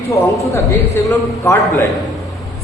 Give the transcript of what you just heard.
কিছু অংশ থাকে, সেগুলো কার্ভ লাইন।